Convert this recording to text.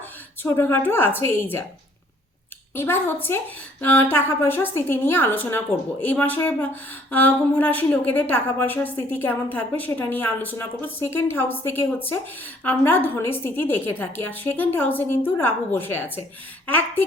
ছোটোখাটো আছে, এই যা। এবার হচ্ছে টাকা পয়সার স্থিতি নিয়ে আলোচনা করব। এই মাসে কুম্ভ রাশি লোকেদের টাকা পয়সার স্থিতি কেমন থাকবে সেটা নিয়ে আলোচনা করব। সেকেন্ড হাউস থেকে হচ্ছে আমরা ধনের স্থিতি দেখে থাকি, আর সেকেন্ড হাউসে কিন্তু রাহু বসে আছে। 1 থেকে